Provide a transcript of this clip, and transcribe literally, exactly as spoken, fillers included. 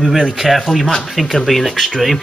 Be really careful, you might think I'm being extreme.